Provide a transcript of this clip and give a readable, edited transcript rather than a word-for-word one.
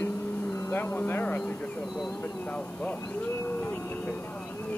That one there, I think they said it was over $50,000.